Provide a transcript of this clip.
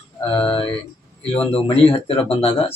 ಇಲ್ಲಿ ಒಂದು ಮನೆ ಹತ್ತಿರ ಬಂದಾಗ.